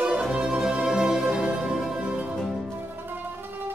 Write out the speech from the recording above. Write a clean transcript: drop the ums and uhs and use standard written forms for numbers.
(no speech)